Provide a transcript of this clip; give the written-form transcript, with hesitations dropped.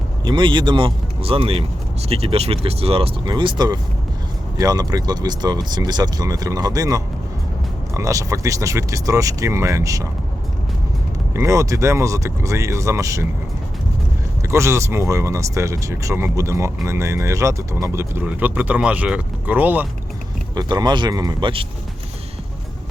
І ми їдемо за ним. Скільки б я швидкості зараз тут не виставив. Я, наприклад, виставив 70 км на годину, а наша фактична швидкість трошки менша. І ми от йдемо за машиною. Також і за смугою вона стежить. Якщо ми будемо на неї наїжджати, то вона буде підрулювати. От притормажує Корола, притормажуємо ми, бачите?